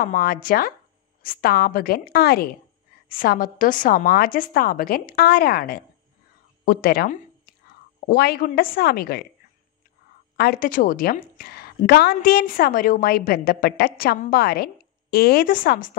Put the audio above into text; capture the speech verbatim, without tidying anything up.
സമാജ സ്ഥാപകൻ ആര്? സമത്വ സമാജ സ്ഥാപകൻ ആരാണ്? ഉത്തരം വൈകുണ്ഠസ്വാമികൾ. അടുത്ത ചോദ്യം, ഗാന്ധിയൻ സമരവുമായി ബന്ധപ്പെട്ട ചമ്പാരൻ ഏത് സംസ്ഥാന?